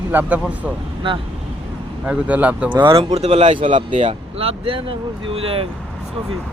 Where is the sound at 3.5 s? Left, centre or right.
Right.